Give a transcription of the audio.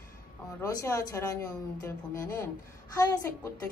러시아 제라늄들 보면은 하얀색 꽃들이.